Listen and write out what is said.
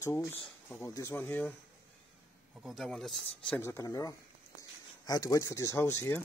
Tools, I've got this one here, I've got that one that's same as the Panamera. I had to wait for this hose here.